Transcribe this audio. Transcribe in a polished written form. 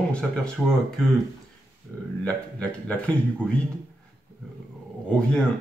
On s'aperçoit que la crise du Covid revient.